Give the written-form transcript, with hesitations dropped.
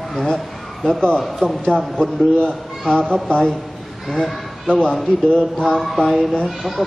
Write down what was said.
นะฮะแล้วก็ต้องจ้างคนเรือพาเขาไปนะฮะระหว่างที่เดินทางไปนะเขาก็